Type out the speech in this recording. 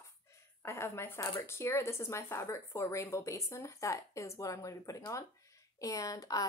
I have my fabric here. This is my fabric for Rainbow Basin. That is what I'm going to be putting on. And I